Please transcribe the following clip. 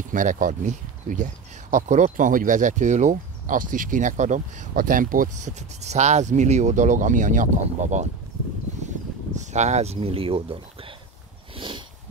Merek adni, ugye? Akkor ott van, hogy vezetőló, azt is kinek adom, a tempót, 100 millió dolog, ami a nyakamba van. 100 millió dolog.